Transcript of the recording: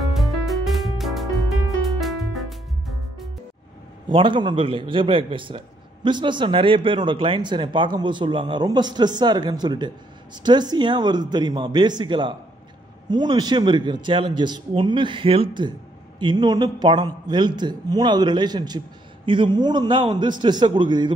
வணக்கம் நண்பர்களே, விஜயபிரயாக் பேசுகிறேன். பிஸ்னஸில் நிறைய பேரோட கிளைண்ட்ஸ் என்னை பார்க்கும்போது சொல்லுவாங்க, ரொம்ப ஸ்ட்ரெஸ்ஸாக இருக்குன்னு சொல்லிட்டு. ஸ்ட்ரெஸ் ஏன் வருது தெரியுமா? பேசிக்கலாக மூணு விஷயம் இருக்குது சேலஞ்சஸ். ஒன்று ஹெல்த்து, இன்னொன்று பணம் வெல்த்து, மூணாவது ரிலேஷன்ஷிப். இது மூணும் தான் வந்து ஸ்ட்ரெஸ்ஸை கொடுக்குது. இது